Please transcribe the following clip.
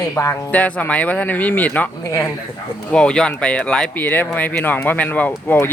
บาง แต่สมัยว่าท่านได้มีมีดเนาะ แมน เว้าย้อนไปหลายปีได้พ่อแม่พี่น้องบ่แม่นเว้า